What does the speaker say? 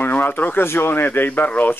In un'altra occasione dei barrocci.